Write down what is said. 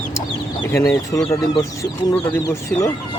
এখানে 16টা ডিম বসছে, 15টা ডিম বসছিল।